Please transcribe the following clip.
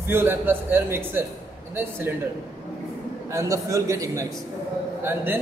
Fuel and plus air mixer in the cylinder, and the fuel get ignites, and then.